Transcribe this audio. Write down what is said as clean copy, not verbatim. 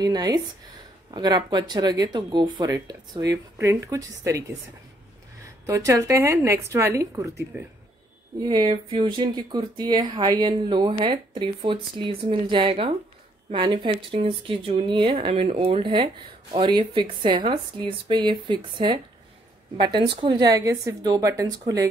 Nice. अगर आपको अच्छा लगे तो go for it. सो ये प्रिंट कुछ इस तरीके से। तो चलते हैं नेक्स्ट वाली कुर्ती पे। ये फ्यूजन की कुर्ती है, high and low है, 3/4 स्लीव्स मिल जाएगा। मैन्युफैक्चरिंग इसकी जूनी है, I mean old है, और ये फिक्स है। हाँ, स्लीव्स पे ये फिक्स है। बटन्स खुल जाएंगे, सिर्फ 2 बटन्स खुलेंगे।